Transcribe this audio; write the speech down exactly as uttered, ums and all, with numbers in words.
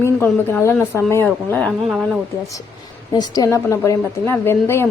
மீன் குழம்புக்கு நல்லெண்ணெய் செம்மையாக இருக்கும்ல, அதனால் நல்லெண்ணெய் ஊற்றியாச்சு. நெக்ஸ்ட்டு என்ன பண்ண போகிறேன்னு பார்த்தீங்கன்னா வெந்தயம்.